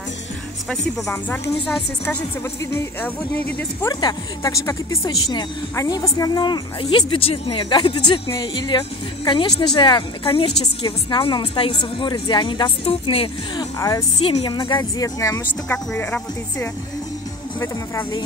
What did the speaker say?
Спасибо вам за организацию. Скажите, вот водные виды спорта, так же как и песочные, они в основном есть бюджетные, да, бюджетные или, конечно же, коммерческие в основном остаются в городе, они доступны семьям многодетным. Что, как вы работаете в этом направлении?